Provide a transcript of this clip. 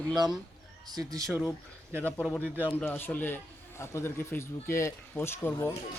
তুললাম স্মৃতিস্বরূপ, যেটা পরবর্তীতে আমরা আসলে আপনাদেরকে ফেসবুকে পোস্ট করব।